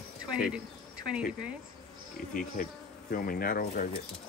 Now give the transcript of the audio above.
20 degrees. If you keep filming that, I'll go get some.